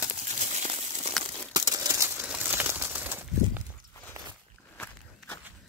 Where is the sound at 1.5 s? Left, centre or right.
Right.